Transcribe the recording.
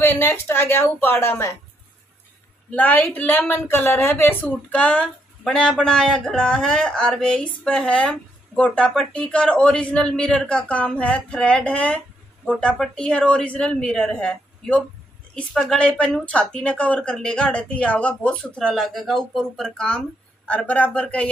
Next आ गया उपाड़ा में, light lemon colour है बे सूट का, बना बनाया गला है और वे इस पे है गोटा पट्टी का और ओरिजिनल मिरर का काम है, थ्रेड है, गोटा पट्टी है और ओरिजिनल मिरर है। यो इस पर गले पर न्यू छाती ने कवर कर लेगा, अड़े ते आओगा, बहुत सुथरा लगेगा, ऊपर ऊपर काम और बराबर का।